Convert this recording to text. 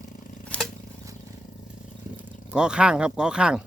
เกาะข้างครับเกาะข้าง